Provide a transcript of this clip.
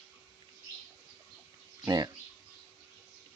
เนี่ย